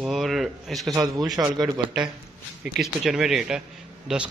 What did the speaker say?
और इसके साथ वूल शाल का दुपट्टा है, 2195 रेट है, 10।